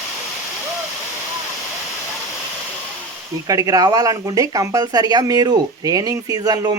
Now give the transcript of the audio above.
ఇక్కడికి రావాలనుకుంటే కంపల్సరిగా మీరు రైనింగ్ సీజన్లో.